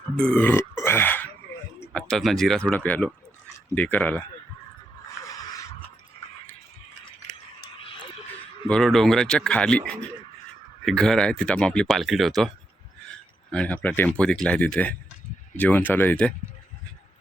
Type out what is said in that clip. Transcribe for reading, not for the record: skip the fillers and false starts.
आत्ताच ना जिरा थोडा प्यालो, डेकर आला. बरोबर डोंगराच्या खाली हे घर आहे, तिथं आपण आपली पालखी ठेवतो आणि आपला टेम्पो तिकडला आहे, तिथे जेवण चालू आहे तिथे.